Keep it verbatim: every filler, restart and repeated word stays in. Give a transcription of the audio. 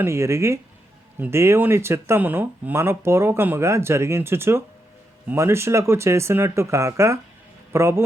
ఎరిగి దేవుని చిత్తమును మనపూర్వకముగా జరిగించుచు మనుషులకు చేసినట్టు కాక ప్రభు.